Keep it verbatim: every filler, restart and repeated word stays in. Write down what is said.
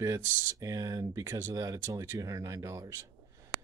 bits, and because of that, it's only two hundred nine dollars.